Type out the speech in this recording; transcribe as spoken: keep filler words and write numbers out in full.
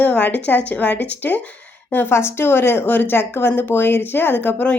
வடிச்சாச்சு. வடிச்சிட்டு ஃபஸ்ட்டு ஒரு ஒரு ஜக்கு வந்து போயிருச்சு. அதுக்கப்புறம்.